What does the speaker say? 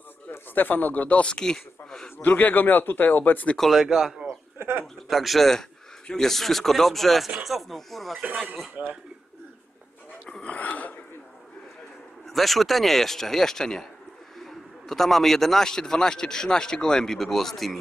Stefan Ogrodowski. Drugiego miał tutaj obecny kolega. Także jest wszystko dobrze. Cofnął, kurwa, człowieku. Weszły te nie jeszcze, jeszcze nie. To tam mamy 11, 12, 13 gołębi by było z tymi.